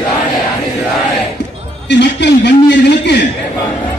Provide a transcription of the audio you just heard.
மக்கள் வன்னியர்களுக்கு.